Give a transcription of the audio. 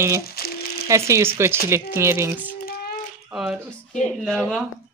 है, ऐसे ही उसको अच्छी लगती हैं रिंग्स। और उसके अलावा।